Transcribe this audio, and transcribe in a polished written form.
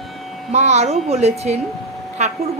মা আরও বলেছেন, ঠাকুর।